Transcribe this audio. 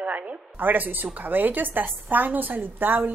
Ahora, si su cabello está sano, saludable,